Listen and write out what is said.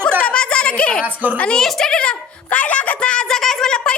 पुरता बाद झालं की. त्रास करू नको. आणि इस्टेट काय लागत नाही आज जगायचं मला.